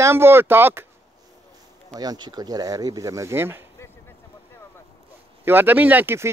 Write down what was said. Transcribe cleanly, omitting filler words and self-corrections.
Nem voltak! A Jancsika, gyere errébb, ide mögém. Jó, hát de mindenki figyel.